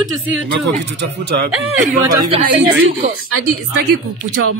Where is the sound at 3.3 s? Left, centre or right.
Right.